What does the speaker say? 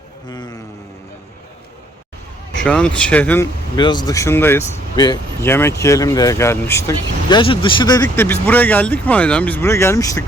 Şu an şehrin biraz dışındayız. Bir yemek yiyelim diye gelmiştik. Gerçi dışı dedik de biz buraya geldik mi Aydan? Biz buraya gelmiştik.